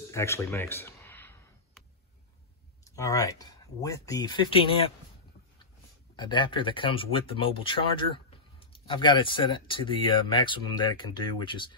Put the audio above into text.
Actually makes. All right, with the 15 amp adapter that comes with the mobile charger, I've got it set to the maximum that it can do, which is